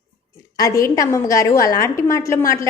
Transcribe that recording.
అదేంటి అమ్మమ్మ గారు అలాంటి మాటలు?